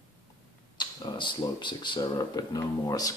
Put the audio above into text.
slopes, etc., but no more.